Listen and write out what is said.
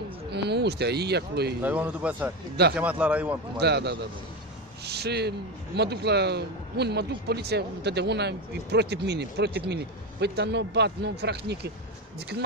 În Ustea, ei acolo. Raionul Dubăsari. Da. Chemat la raion. Da. Și mă duc la... Unde mă duc, poliția întotdeauna e protiv mine, protiv mine. Păi, dar nu bat, nu fac nică. Zic,